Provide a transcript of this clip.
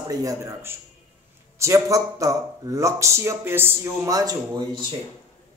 આપણે યાદ રાખશું, જે ફક્ત લક્ષ્ય પેશીઓમાં જ હોય છે.